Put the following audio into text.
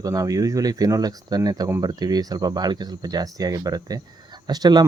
ನಾವು ಯೂಶ್ವಲಿ ಫಿನೋಲೆಕ್ಸ್ದನ್ನೇ ತೊಗೊಂಬರ್ತೀವಿ, ಸ್ವಲ್ಪ ಬಾಳಿಕೆ ಸ್ವಲ್ಪ ಜಾಸ್ತಿಯಾಗಿ ಬರುತ್ತೆ. ಅಷ್ಟೆಲ್ಲ.